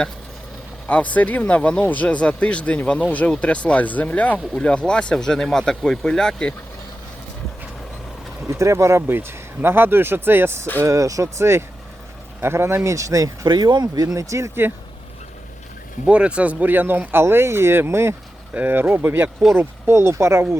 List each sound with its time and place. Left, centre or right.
0.9 s speech: centre
8.4 s speech: right
10.8 s speech: right
16.0 s speech: centre; by 20.6 s right